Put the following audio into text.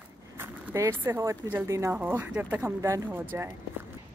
देर से हो, इतनी जल्दी ना हो जब तक हम डन हो जाए।